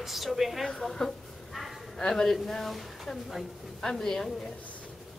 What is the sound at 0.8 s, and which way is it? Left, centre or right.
A woman's voice, centre.